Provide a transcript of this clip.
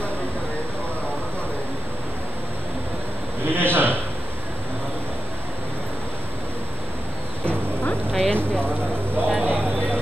Irrigation. INP.